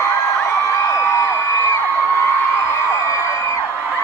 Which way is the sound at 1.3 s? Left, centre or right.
Left.